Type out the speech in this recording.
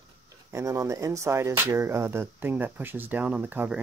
And then on the inside is your the thing that pushes down on the cover.